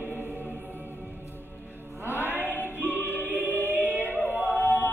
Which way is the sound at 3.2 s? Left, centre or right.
Right.